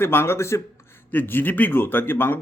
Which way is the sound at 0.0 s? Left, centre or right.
Left.